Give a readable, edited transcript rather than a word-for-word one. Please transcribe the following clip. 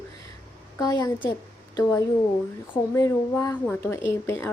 ก็ยังเจ็บตัวอยู่ คงไม่รู้ว่าหัวตัวเองเป็น